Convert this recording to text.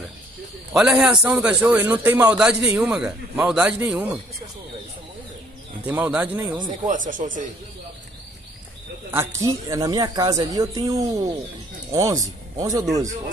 Olha a reação do cachorro, ele não tem maldade nenhuma, cara. Maldade nenhuma. Não tem maldade nenhuma. Tem quantos cachorros aí? Aqui, na minha casa ali, eu tenho 11 ou 12.